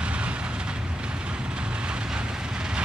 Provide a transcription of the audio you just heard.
(no speech)